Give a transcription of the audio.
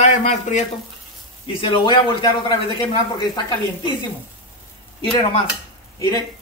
Más prieto. Y se lo voy a voltear otra vez, déjenme ver porque está calientísimo. Mire nomás, mire.